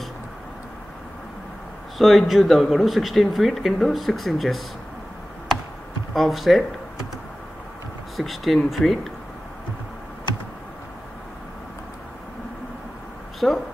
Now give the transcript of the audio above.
So ఇది చూద్దాం ఇప్పుడు 16 feet into 6 inches offset 16 feet. So.